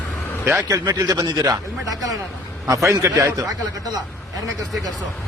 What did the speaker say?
ಯಾಕೆ ಹೆಲ್ಮೆಟ್ ಇಲ್ಲದೆ ಬಂದಿದ್ದೀರಾ? ಹೆಲ್ಮೆಟ್ ಹಾಕಲ್ಲ ನಾನು. ಹಾ, ಫೈನ್ ಕಟ್ಟಿ ಆಯ್ತು. ಹಾಕಲ್ಲ, ಕಟ್ಟಲ್ಲ. ಯಾರನ್ನ ಕರ್ಸಿ ಕರ್ಸು.